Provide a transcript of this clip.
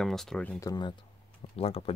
Настроить интернет. Благо.